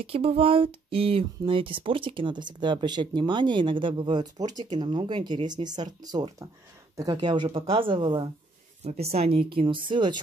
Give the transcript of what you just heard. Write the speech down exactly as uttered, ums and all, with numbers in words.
Бывают, и на эти спортики надо всегда обращать внимание. Иногда бывают спортики намного интереснее сорта. Так как я уже показывала, в описании кину ссылочку.